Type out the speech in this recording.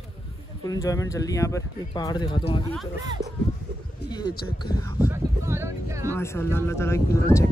Full enjoyment चल रही है यहाँ पर। एक पहाड़ दिखाता हूँ आगे की तरफ, ये चेक करें आप, माशाअल्लाह, अल्लाह ताला की कुदरत चेक।